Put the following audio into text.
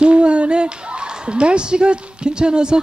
좋아하네. 날씨가 괜찮아서.